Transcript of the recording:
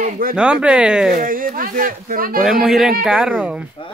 No, hombre. Podemos ir en carro.